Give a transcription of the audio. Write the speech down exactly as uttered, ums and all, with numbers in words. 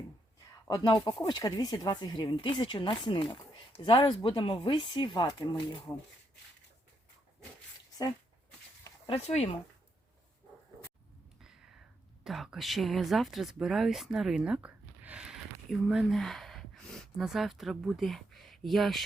Одна упаковочка двісті двадцять гривень, тисячу насінинок. Зараз будемо висівати ми його. Все, працюємо. Так, а ще я завтра збираюсь на ринок. І в мене на завтра буде ящик.